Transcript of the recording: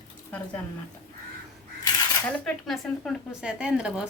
కరుజు అనమాట. కలిపెట్టుకున్న చింతపండు పులుసు అయితే ఇందులో.